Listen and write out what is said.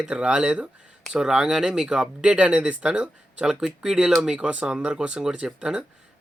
అయితే రాలేదు. సో రాగానే మీకు అప్డేట్ అనేది ఇస్తాను. చాలా క్విక్ వీడియోలో మీకోసం అందరి కోసం కూడా చెప్తాను.